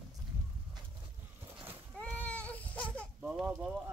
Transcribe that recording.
بابا، بابا.